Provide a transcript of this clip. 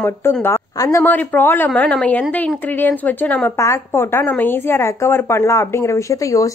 மட்டும்தான் அந்த மாதிரி ப்ராப்ளமை நம்ம எந்த இன்கிரீடியன்ஸ் வச்சு நம்ம பேக் போட்டால் நம்ம ஈஸியாக ரெக்கவர் பண்ணலாம் அப்படிங்கிற விஷயத்த யோசிச்சு.